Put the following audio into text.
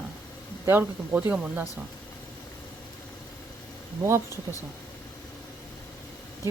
내가 그렇게 어디가 못나서. 뭐가 부족해서.